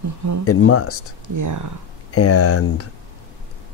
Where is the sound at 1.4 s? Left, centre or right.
Right.